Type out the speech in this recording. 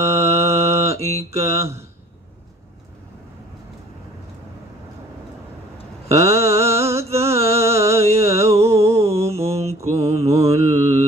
هذا يومكم.